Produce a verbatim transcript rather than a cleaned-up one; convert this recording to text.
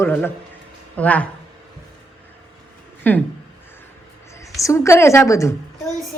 બોલો લો, વાહ. હમ શું કરે છે આ બધું? તુલસી.